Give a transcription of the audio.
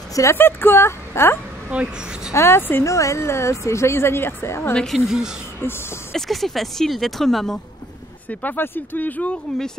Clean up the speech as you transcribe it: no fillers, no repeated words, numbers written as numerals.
C'est la fête quoi, hein? Oh écoute. Ah, c'est Noël, c'est joyeux anniversaire. On n'a qu'une vie. Est-ce que c'est facile d'être maman? C'est pas facile tous les jours, mais c'est